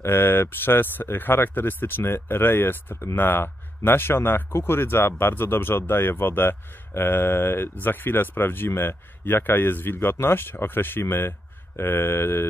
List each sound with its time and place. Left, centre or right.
0.0 s speech: left